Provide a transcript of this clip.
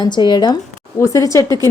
చేయడం, ఉసిరి చెట్టు.